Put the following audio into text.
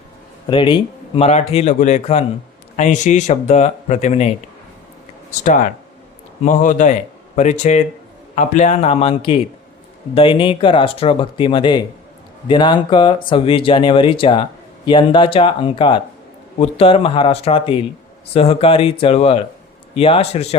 Ready. Marathi लघुलेखन, 80 शब्द प्रतिमिनिट. Start. महोदय, परिच्छेद. आपल्या नामांकित दैनिक राष्ट्रभक्तीमध्ये दिनांक 26 जानेवारीच्या यंदाच्या अंकात उत्तर महाराष्ट्रातील सहकारी चळवळ या शीर्षक.